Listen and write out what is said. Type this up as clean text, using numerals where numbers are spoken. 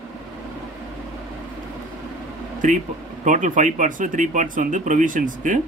Total 5 பார்ட்ஸில் 3 parts வந்து ப்ரொவிஷன்ஸ்க்கு.